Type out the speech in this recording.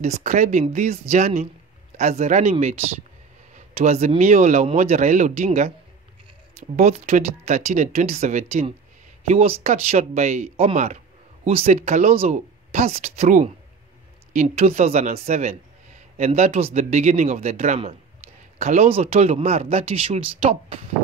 Describing this journey as a running mate to Azimio la Umoja Raila Odinga, both 2013 and 2017, he was cut short by Omar, who said Kalonzo passed through in 2007, and that was the beginning of the drama. Kalonzo told Omar that he should stop.